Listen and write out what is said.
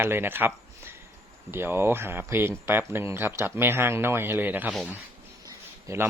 กันเลยนะครับ เดี๋ยวหาเพลงแป๊บหนึ่งครับ จัดแม่ห้างน้อยให้เลยนะครับผม เดี๋ยวเรา